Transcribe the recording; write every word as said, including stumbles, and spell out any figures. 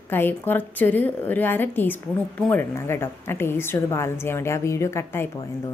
കൈ കുറച്ചൊരു ഒരു അര ടീസ്പൂൺ ഉപ്പും കൂടെ ഇടണം കേട്ടോ, ആ ടേസ്റ്റ് ഒന്ന് ബാലൻസ് ചെയ്യാൻ വേണ്ടി. ആ വീഡിയോ കട്ടായി പോയെന്ന് തോന്നുന്നു.